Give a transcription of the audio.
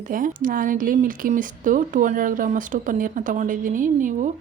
ನಾನಿಲ್ಲಿ Milky mist 200 ಗ್ರಾಮಷ್ಟು ಪನ್ನೀರ್ನ ತೊಗೊಂಡಿದ್ದೀನಿ. ನೀವು.